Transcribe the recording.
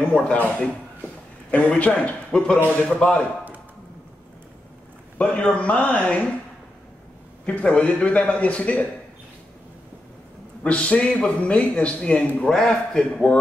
Immortality, and we'll be changed. We'll put on a different body. But your mind, people say, well, he didn't do anything about it. Yes, he did. Receive with meekness the engrafted word.